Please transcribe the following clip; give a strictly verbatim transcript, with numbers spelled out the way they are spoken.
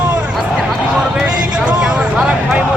আজকে হাদি মরবে, কালকে আমার আরেক ভাই।